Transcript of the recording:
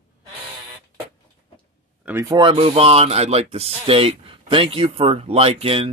And before I move on, I'd like to state thank you for liking,